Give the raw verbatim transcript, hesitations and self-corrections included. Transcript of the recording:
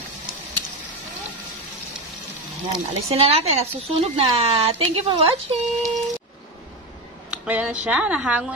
Ayan, alisin na natin. Nasusunog na. Thank you for watching. Ayan na siya. Nahango.